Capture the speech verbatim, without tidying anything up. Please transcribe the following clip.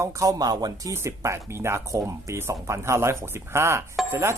ต้องเข้ามาวันที่ สิบแปด มีนาคม ปี สองพันห้าร้อยหกสิบห้า เสร็จแล้ว